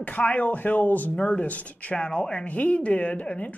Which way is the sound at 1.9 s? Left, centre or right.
Centre.